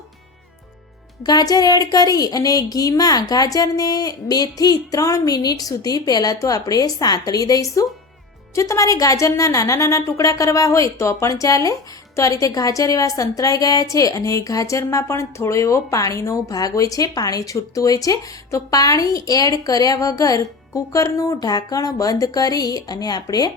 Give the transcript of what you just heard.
ગાજર એડ કરી અને ઘીમાં ગાજરને 2થી 3 મિનિટ સુધી પહેલાં તો આપણે સાંતળી દઈશું. જો તમારે ગાજરના નાના નાના ટુકડા કરવા હોય તો પણ ચાલે. તો આ રીતે ગાજર એવા સંતળાઈ ગયા છે અને ગાજરમાં પણ થોડો એવો પાણીનો ભાગ હોય છે, પાણી છૂટતું હોય છે. તો પાણી એડ કર્યા વગર કુકરનું ઢાંકણ બંધ કરી અને આપણે